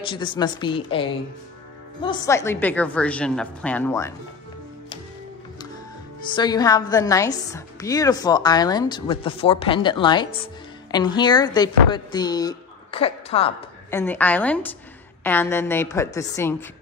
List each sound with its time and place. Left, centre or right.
0.0 s a woman's voice: centre
6.3 s a woman's voice: centre
13.8 s a woman's voice: centre